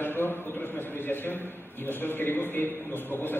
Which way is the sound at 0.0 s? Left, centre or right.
Left.